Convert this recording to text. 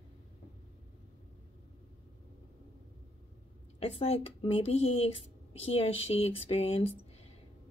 It's like maybe he or she experienced